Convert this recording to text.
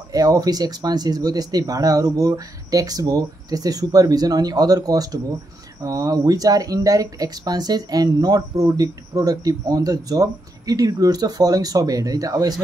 Office expenses भयो, त्यस्तै भाडाहरू भयो, ट्याक्स भयो, त्यस्तै सुपरभिजन अनि अदर कस्ट भयो, which are indirect expenses and not productive on the job. It includes the following sub head है त। अब यसमा।